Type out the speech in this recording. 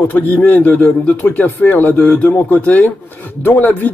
Entre guillemets, de trucs à faire là de mon côté, dont la vidéo.